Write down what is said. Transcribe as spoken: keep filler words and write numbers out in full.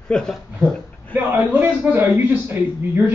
Now, I- let me ask a question. Are you just, uh, you're